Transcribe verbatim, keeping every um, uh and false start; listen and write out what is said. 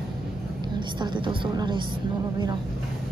¿Dónde está el de dos dólares? No lo vieron.